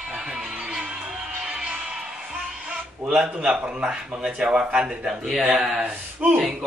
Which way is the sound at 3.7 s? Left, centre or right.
Right.